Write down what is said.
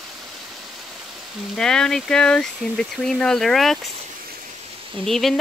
And down it goes in between all the rocks. And even